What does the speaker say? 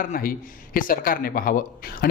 नाही हे सरकारने पाहावं. आणि.